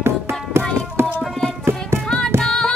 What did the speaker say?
দু চাকাই করেছে খাড়া।